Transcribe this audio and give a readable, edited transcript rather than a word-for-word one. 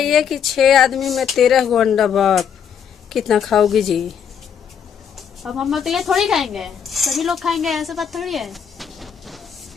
ये कि 6 आदमी में 13 गो अंडा, बाप कितना खाओगी जी? अब हम अकेले थोड़ी खाएंगे, सभी लोग खाएंगे, ऐसा बात थोड़ी है।